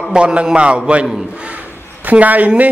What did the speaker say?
បុណ្យនឹងមកវិញ។ ថ្ងៃនេះ។